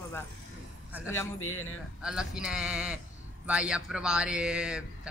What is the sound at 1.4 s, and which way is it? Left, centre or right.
Speech, left.